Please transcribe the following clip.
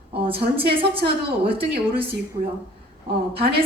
전체 석차도 월등히 오를 수 있고요. 반에.